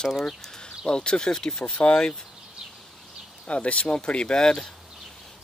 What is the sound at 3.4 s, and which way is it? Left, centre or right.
Speech, left.